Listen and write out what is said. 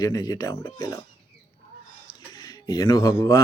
জন্য যেটা আমরা পেলাম। এই জন্য ভগবান।